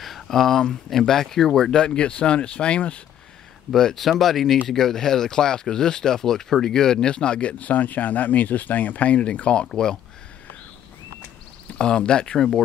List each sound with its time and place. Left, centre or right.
0.0 s a sound: centre
0.7 s speech: centre; by 3.0 s left
3.7 s speech: centre; by 9.2 s left
9.2 s speech: left
9.7 s speech: centre
11.8 s speech: left
12.4 s speech: centre